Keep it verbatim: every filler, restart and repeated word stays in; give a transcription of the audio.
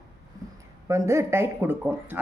வந்து டைட் கொடுக்கும்.